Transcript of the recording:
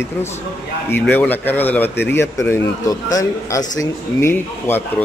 Litros y luego la carga de la batería, pero en total hacen 1400.